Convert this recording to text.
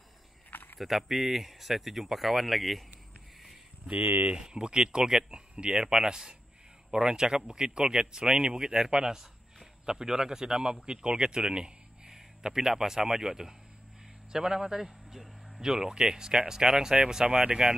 Tetapi saya terjumpa kawan lagi di Bukit Colgate di air panas. Orang cakap Bukit Colgate, sebenarnya ini Bukit Air Panas. Tapi diorang kasih nama Bukit Colgate sudah ni. Tapi tidak apa, sama juga tu. Siapa nama tadi? Jul. Jul, okey. Sekarang saya bersama dengan